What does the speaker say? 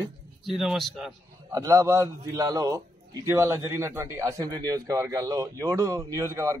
जी నమస్కార్. ఆదిలాబాద్ జిల్లాలో ఇటీవల జరిగినటువంటి అసెంబ్లీ నియోజకవర్గాల్లో 7 నియోజకవర్గాలు.